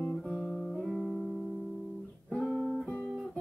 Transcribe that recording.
(no speech)